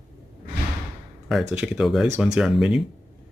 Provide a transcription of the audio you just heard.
Alright, so check it out guys. Once you're on menu,